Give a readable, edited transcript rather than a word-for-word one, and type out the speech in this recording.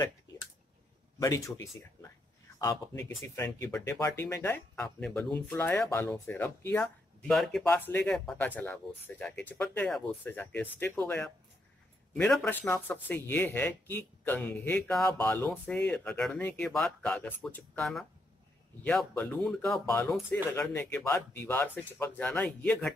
किया। बड़ी छोटी सी घटना है। आप अपने किसी फ्रेंड की बर्थडे पार्टी में गए, आपने बलून फुलाया, बालों से रब किया, दीवार के पास ले गए, पता चला वो उससे जाके चिपक गया, वो उससे जाके स्टिक हो गया। मेरा प्रश्न आप सबसे ये है कि कंघे का बालों से रगड़ने के बाद कागज को चिपकाना या बलून का बालों से रगड़ने के बाद दीवार से चिपक जाना, ये घटना।